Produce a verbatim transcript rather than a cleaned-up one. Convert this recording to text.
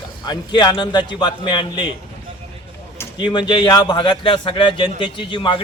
आणखी आनंदाची बातमी आणली, ती म्हणजे ह्या भागातल्या सगळ्या जनतेची जी मागणी.